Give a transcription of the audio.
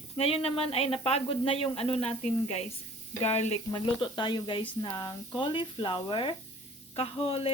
Ngayon naman ay napagod na yung ano natin guys, garlic. Magluto tayo guys ng cauliflower kahole.